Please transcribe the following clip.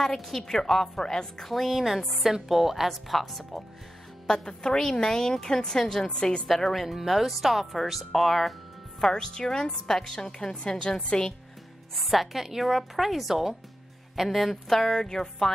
To keep your offer as clean and simple as possible. But the three main contingencies that are in most offers are, first, your inspection contingency, second, your appraisal, and then third, your